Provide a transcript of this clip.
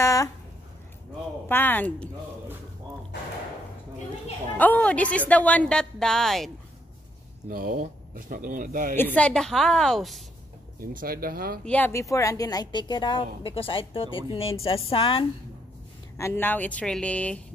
No. Pond. No, there's a palm. It's not a palm. Oh, this is the one that died. No, that's not the one that died. Inside the house. Inside the house? Yeah, before, and then I take it out because I thought it needs a sun. And now it's really